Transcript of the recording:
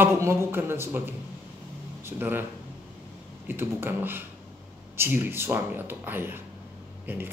Mabuk-mabukan dan sebagainya. Saudara, itu bukanlah ciri suami atau ayah yang.